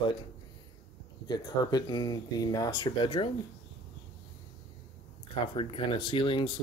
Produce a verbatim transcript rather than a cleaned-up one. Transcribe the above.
But you get carpet in the master bedroom. Coffered kind of ceilings.